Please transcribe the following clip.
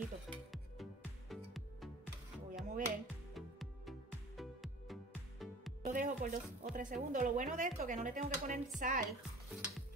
Lo voy a mover. Lo dejo por 2 o 3 segundos. Lo bueno de esto es que no le tengo que poner sal.